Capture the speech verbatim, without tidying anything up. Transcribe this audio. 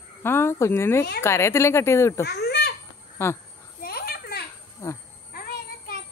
ആ കുഞ്ഞിന് കരയത്തില്ലേ കട്ട് ചെയ്ത് കിട്ടും. ആ ആ.